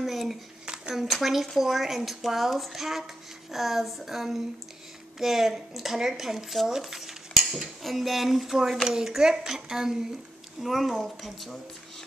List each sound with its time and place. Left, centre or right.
0.0 s hands: centre
0.9 s speech: centre
6.7 s cutlery: centre
8.8 s a woman's voice: centre